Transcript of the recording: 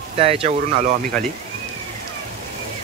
त्या याच्यावरून आलो आम्ही खाली.